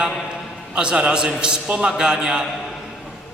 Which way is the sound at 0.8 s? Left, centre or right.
Centre.